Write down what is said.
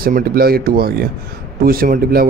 से मल्टीप्लाई, ये 2 आ गया, 2 से मल्टीप्लाई।